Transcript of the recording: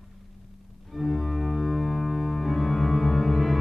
(no speech)